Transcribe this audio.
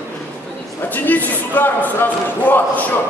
Оттянитесь ударом сразу. Вот, еще.